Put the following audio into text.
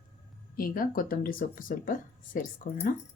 ಈಗ ಕೊತ್ತಂಬರಿ ಸೊಪ್ಪು ಸ್ವಲ್ಪ ಸೇರಿಸ್ಕೊಳ್ಳೋಣ.